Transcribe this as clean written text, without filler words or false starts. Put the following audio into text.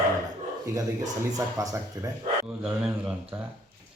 ಈಗ ಅದಕ್ಕೆ ಸಲೀಸಾಗಿ ಪಾಸ್ ಆಗ್ತಿದೆ. ಧರಣೇಂದ್ರ ಅಂತ.